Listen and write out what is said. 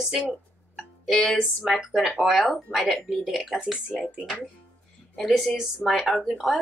This thing is my coconut oil. My dad beli dekat KLCC, I think. And this is my argan oil.